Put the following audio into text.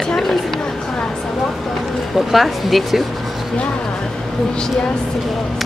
Tammy's in that class. I walked over. What class? D2? Yeah. She asked to go.